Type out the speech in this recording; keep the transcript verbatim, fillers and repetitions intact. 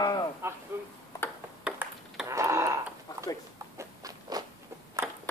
Acht fünf. Acht sechs.